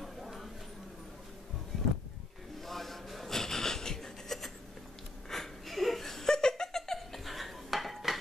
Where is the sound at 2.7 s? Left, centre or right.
Centre.